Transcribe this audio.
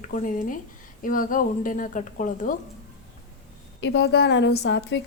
ಇಟ್ಕೊಂಡಿದ್ದೀನಿ. ಇವಾಗ ಉಂಡೆನ ಕಟ್ಕೊಳ್ಳೋದು. ಇವಾಗ ನಾನು ಸಾತ್ವಿಕ್.